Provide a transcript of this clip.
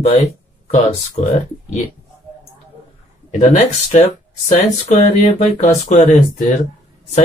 By cos square A. In the next step, sin square A by cos square A is there.